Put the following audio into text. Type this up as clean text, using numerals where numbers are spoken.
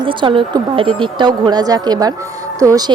যে চলো একটু বাইরের দিকটাও ঘোরা যাক এবার। তো সেই।